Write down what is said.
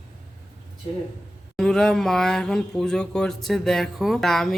বন্ধুরা, মা এখন পুজো করছে, দেখো। আমি।